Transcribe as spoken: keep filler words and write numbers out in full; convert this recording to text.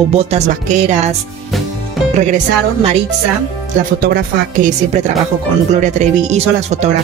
Botas vaqueras. Regresaron Maritza, la fotógrafa que siempre trabajó con Gloria Trevi, hizo las fotografías.